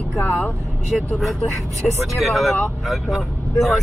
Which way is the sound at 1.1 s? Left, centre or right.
Centre.